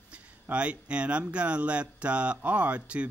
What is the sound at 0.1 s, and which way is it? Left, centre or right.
Speech, right.